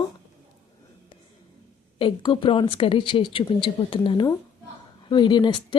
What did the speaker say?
Egg prawns curry చేసి చూపించబోతున్నాను. Video నచ్చితే.